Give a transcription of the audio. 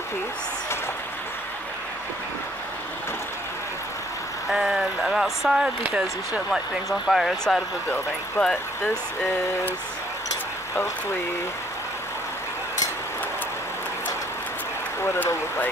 Piece. And I'm outside because you shouldn't light things on fire inside of a building, but this is hopefully what it'll look like.